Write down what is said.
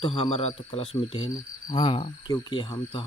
तो हमारा तो क्लासमेट है ना। हाँ। क्योंकि हम तो।